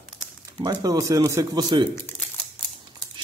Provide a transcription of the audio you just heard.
Mas para você, a não ser que você